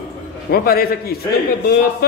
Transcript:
Compareça aqui, se não acabou.